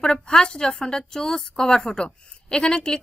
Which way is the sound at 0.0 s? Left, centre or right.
Centre.